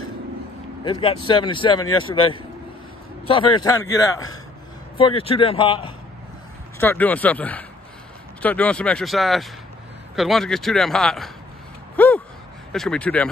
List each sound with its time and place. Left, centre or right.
0.8 s a man's voice: centre
6.8 s speech: centre
12.0 s a sound: centre
12.7 s speech: centre